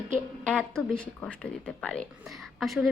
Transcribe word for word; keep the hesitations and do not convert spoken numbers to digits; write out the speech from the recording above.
এত বেশি কষ্ট দিতে পারে। আসলে।